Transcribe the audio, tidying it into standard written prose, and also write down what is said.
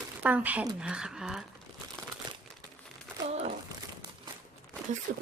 บางแผ่นนะคะ ก็ รู้สึก